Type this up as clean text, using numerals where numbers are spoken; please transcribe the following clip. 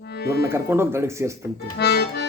ಇವ್ರನ್ನ ಕರ್ಕೊಂಡೋಗಿ ದಡಕ್ಕೆ ಸೇರಿಸ್ತಂತೆ.